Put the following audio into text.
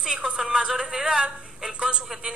Hijos son mayores de edad, el cónyuge tiene